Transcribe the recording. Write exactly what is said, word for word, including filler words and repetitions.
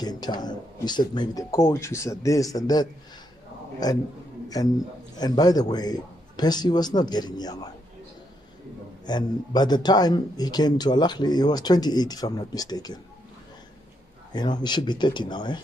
Game time. You said maybe the coach, you said this and that. And and and by the way, Percy was not getting younger. And by the time he came to Al Ahly, he was twenty-eight, if I'm not mistaken. You know, he should be thirty now, eh?